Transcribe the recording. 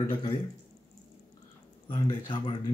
கறி அதான் சாப்பாடு.